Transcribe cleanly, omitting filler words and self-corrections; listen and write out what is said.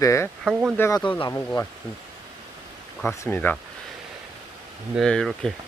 한 군데가 더 남은 것 같습니다. 네, 이렇게.